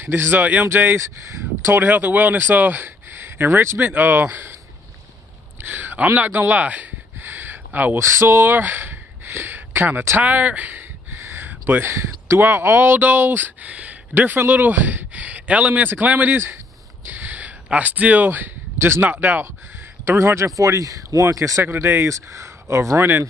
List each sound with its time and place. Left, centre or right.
0.0 s speech: right
0.9 s speech: right
5.6 s a sound: right
8.0 s speech: right
11.2 s a sound: right
11.9 s speech: right
17.0 s a sound: right
19.0 s speech: right
20.1 s speech: right
21.6 s speech: right